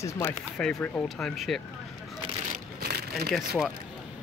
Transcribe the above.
This is my favorite all-time ship. And guess what?